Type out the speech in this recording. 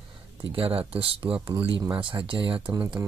325 saja ya teman-teman.